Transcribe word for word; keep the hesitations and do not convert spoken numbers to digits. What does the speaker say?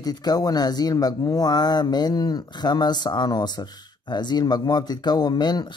تتكون هذه المجموعة من خمس عناصر. هذه المجموعة بتتكون من.